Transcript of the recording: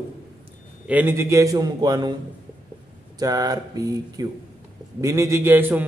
એની જગ્યાએ શું મૂકવાનું? 4 PQ. બીની જગ્યાએ શું?